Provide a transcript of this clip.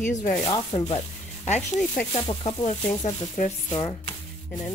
Use very often, but I actually picked up a couple of things at the thrift store and I